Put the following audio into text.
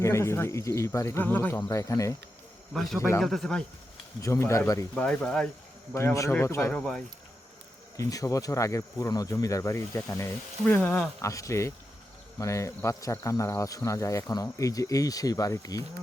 এই যে এই বাড়িটি মূলত আমরা এখানে ভাই সব ভেঙে গেলতেছে ভাই। জমিদার বাড়ি। ভাই ভাই ভাই আমার একটু বাইরে ভাই। 300 বছর আগের পুরনো জমিদার বাড়ি, যেখানে আসলে মানে বাচ্চার কান্নার আওয়াজ শোনা যায় এখনো। এই যে এই সেই বাড়িটি।